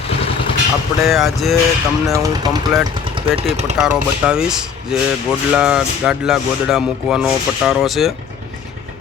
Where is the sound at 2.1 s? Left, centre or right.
Centre.